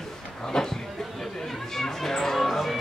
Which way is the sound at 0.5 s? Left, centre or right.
Centre.